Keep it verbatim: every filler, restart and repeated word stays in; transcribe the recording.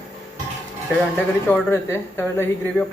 ज्यावेळी अंडा करीची ऑर्डर येते, त्यावेळेला ही ग्रेव्ही.